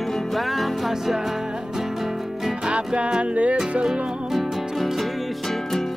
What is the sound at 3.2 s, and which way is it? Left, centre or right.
Music, right.